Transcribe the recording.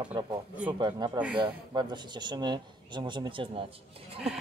A propos, super, naprawdę, bardzo się cieszymy, że możemy Cię znać.